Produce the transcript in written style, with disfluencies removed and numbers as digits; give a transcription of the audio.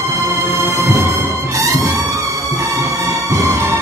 (no speech)